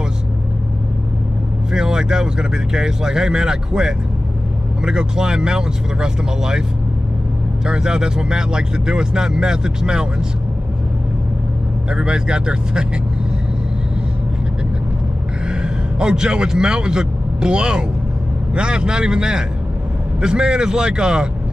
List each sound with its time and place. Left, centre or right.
1.7 s speech: right
7.6 s speech: right
11.9 s speech: right
15.6 s a man's voice: right